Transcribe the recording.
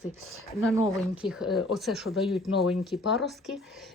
На новеньких, оце, що дають новенькі паростки.